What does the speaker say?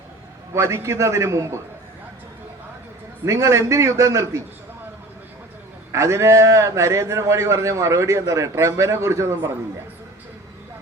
വധിക്കുന്നതിന് മുമ്പ് നിങ്ങൾ എന്തിന് യുദ്ധം നിർത്തി? അതിന് നരേന്ദ്രമോദി പറഞ്ഞ മറുപടി എന്താ പറയുക? ട്രംപിനെ കുറിച്ചൊന്നും പറഞ്ഞില്ല.